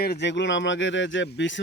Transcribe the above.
যেগুলো আমাদের যে বিছু।